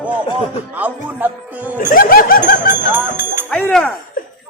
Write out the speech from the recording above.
ஓஹோ அவு நக்கு. ஐயரா.